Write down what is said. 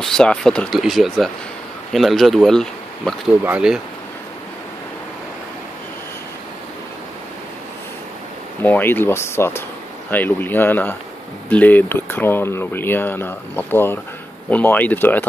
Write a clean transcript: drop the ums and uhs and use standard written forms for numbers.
نص ساعة في فترة الإجازات. هنا الجدول مكتوب عليه مواعيد الباصات، هاي لوبليانا، بليد وكرون، لوبليانا، المطار، والمواعيد بتاعتها.